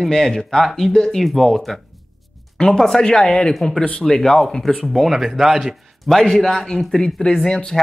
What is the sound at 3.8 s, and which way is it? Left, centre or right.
Speech, left.